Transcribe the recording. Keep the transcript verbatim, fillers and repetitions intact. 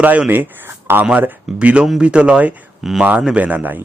উত্তরায়ণে আমার বিলম্বিত লয় মানবে না নাই।